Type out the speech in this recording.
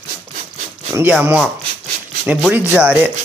Andiamo a nebulizzare.